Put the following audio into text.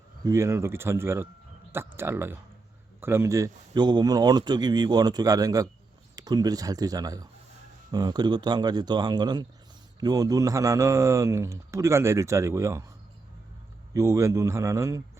위에는 이렇게 전주가로 딱 잘라요. 그러면 이제 요거 보면 어느 쪽이 위고 어느 쪽이 아래인가 분별이 잘 되잖아요. 그리고 또 한 가지 더 한 거는 요 눈 하나는 뿌리가 내릴 자리고요. 요 위에 눈 하나는